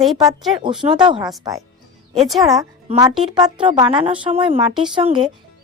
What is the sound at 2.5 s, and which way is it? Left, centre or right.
A woman's voice, centre.